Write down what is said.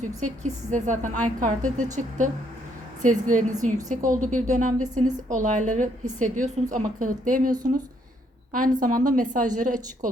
Yüksek ki size zaten ay kartı da çıktı. Sezgilerinizin yüksek olduğu bir dönemdesiniz. Olayları hissediyorsunuz ama kanıtlayamıyorsunuz. Aynı zamanda mesajları açık.